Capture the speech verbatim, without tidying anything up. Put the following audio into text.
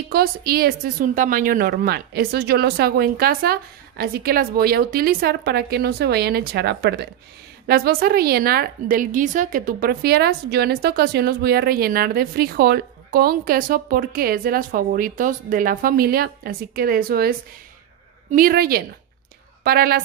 Y este es un tamaño normal. Estos yo los hago en casa, así que las voy a utilizar para que no se vayan a echar a perder. Las vas a rellenar del guiso que tú prefieras. Yo en esta ocasión los voy a rellenar de frijol con queso porque es de los favoritos de la familia, así que de eso es mi relleno. Para las